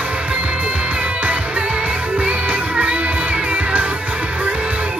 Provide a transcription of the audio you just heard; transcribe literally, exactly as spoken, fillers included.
Me, make me real. Bring.